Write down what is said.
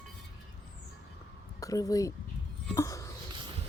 Кривий.